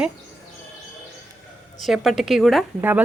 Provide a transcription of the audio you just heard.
చేపటికి కూడా డబల్.